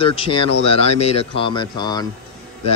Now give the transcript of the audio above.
Channel that I made a comment on that.